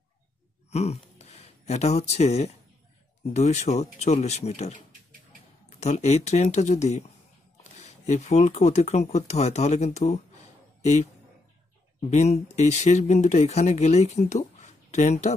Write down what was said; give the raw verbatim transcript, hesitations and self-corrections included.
হুম, এটা হচ্ছে দুইশো চল্লিশ মিটার। তাহলে এই ট্রেনটা যদি এই পোলকে অতিক্রম করতে হয় তাহলে কিন্তু এই বিন্দু, এই শেষ বিন্দুটা এখানে গেলেই কিন্তু ট্রেনটা।